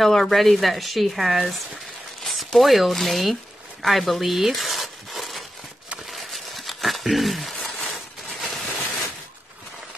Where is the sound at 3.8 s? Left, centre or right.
Centre.